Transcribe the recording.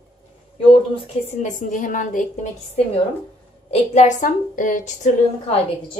Yoğurdumuz kesilmesin diye hemen de eklemek istemiyorum. Eklersem çıtırlığını kaybedecek.